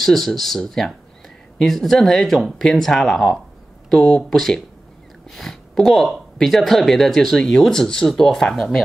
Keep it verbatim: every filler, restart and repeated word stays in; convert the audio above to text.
四十、十这样，你任何一种偏差了哈都不行。不过比较特别的就是油脂吃多反而没有。